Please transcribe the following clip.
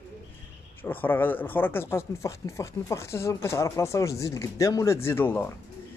شو الأخرى كتبقى تنفخ تنفخ تنفخ حتى كتعرف راسها واش تزيد لقدام ولا تزيد للور.